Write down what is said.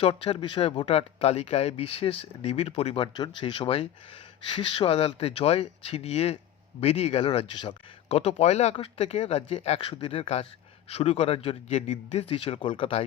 চর্চার বিষয়ে ভোটার তালিকায় বিশেষ নিবিড় পরিমার্জন, সেই সময় শীর্ষ আদালতে জয় ছিনিয়ে বেরিয়ে গেল রাজ্য সরকার। গত 1 আগস্ট থেকে রাজ্যে 100 দিনের কাজ শুরু করার জন্য যে নির্দেশ দিয়েছিল কলকাতা।